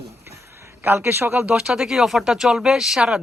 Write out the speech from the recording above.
কালকে সকাল 10টা থেকে অফারটা চলবে সারা।